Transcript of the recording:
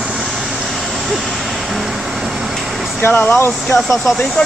Os caras lá, os caras só tem.